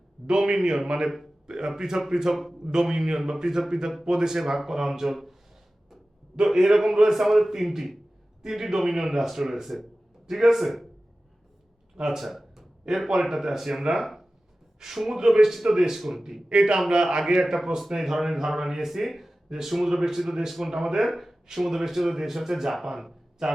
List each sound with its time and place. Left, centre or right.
0.3 s a man's voice: centre
2.3 s a man's voice: centre
6.3 s speech: centre
12.0 s speech: centre
16.5 s a man's voice: centre